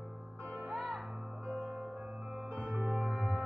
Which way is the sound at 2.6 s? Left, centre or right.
Right.